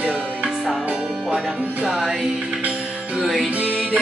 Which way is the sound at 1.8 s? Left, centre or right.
Centre.